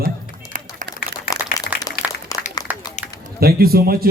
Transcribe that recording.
Thank you so much.